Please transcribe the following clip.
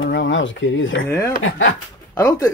Around when I was a kid either. Yeah. I don't think.